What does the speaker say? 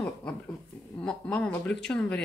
Мама в облегченном варианте.